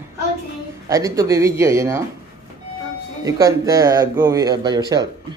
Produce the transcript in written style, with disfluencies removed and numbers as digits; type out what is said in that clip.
Okay. I need to be with you, you know. Okay. You can't go by yourself.